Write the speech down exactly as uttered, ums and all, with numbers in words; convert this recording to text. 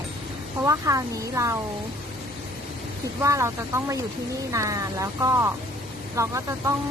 เพราะว่าคราวนี้เรา คิดว่าเราจะต้องมาอยู่ที่นี่นานแล้วก็ เราก็จะต้อง